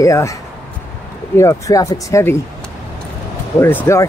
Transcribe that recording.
You know, if traffic's heavy, when it's dark.